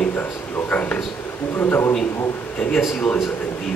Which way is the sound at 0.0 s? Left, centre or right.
Left.